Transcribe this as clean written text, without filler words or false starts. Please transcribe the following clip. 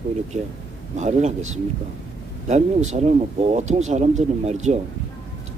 이렇게 말을 하겠습니까? 대한민국 사람은 보통 사람들은 말이죠.